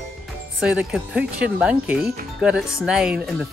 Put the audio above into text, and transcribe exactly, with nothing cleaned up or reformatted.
So the capuchin monkey got its name in the